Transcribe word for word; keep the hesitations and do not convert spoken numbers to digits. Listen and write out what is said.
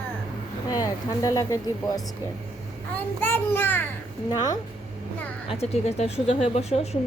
হ্যাঁ, ঠান্ডা লাগে দিব আজকে। না। না? আচ্ছা ঠিক আছে, তাহলে সোজা হয়ে বসো।